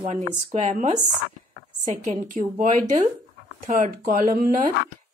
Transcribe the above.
One is squamous, second cuboidal, third columnar,